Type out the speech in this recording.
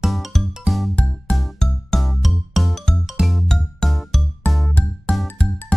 (no speech)